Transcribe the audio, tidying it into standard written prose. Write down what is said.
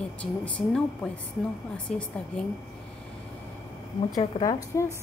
Echen. Y si no, pues no, así está bien. Muchas gracias.